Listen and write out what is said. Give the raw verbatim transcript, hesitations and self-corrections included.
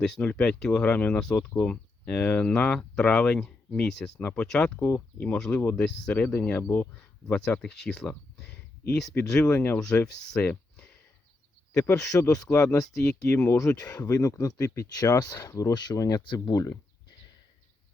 Десь нуль цілих п'ять десятих кілограма на сотку на травень місяць, на початку і, можливо, десь всередині або в двадцятих числах. І з підживлення вже все. Тепер щодо складностей, які можуть виникнути під час вирощування цибулі.